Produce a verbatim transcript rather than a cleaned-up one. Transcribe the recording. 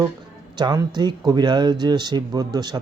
তান্ত্রিক কবিরাজ শিববৈদ্য।